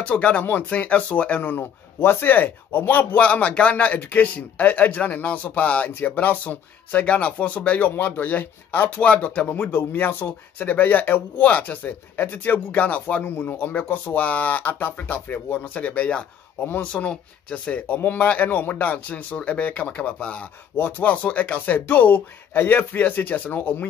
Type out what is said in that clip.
To Ghana mmɔnten soɔ ɛno no, wɔse ɔmo aboa ama Ghana education agyina ne nan so paa, nti ɛbra so sɛ Ghanafoɔ nso bɛyɛ ɔmo adɔyɛ atoa Dr. Mahmood Bawumia so sɛdeɛ ɛbɛyɛ ɛwoɔ a kyɛ sɛ ɛtete agu Ghanafoɔ ano mu no, ɔmo bɛkɔ so a atafretafre ɛwoɔ no sɛdeɛ ɛbɛyɛ a ɔmo nso no kyɛ sɛ ɔmo mma ne ɔmo dankye nso ɛbɛyɛ kamakama paa. Wɔtoa so ɛka sɛ do ɛyɛ free SHS no ɔmo.